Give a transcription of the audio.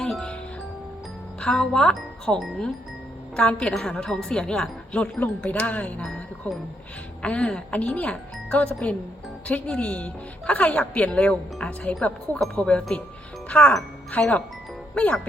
ภาวะของ การเปลี่ยนอาหารแล้วท้องเสียเนี่ยลดลงไปได้นะทุกคน อันนี้เนี่ยก็จะเป็นทริคดีๆ ถ้าใครอยากเปลี่ยนเร็วใช้แบบคู่กับโปรไบโอติก ถ้าใครแบบไม่อยาก